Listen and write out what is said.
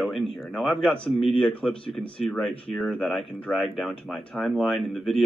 in here. Now I've got some media clips you can see right here that I can drag down to my timeline in the video.